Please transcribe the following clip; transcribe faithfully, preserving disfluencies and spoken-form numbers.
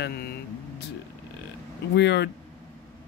And we are.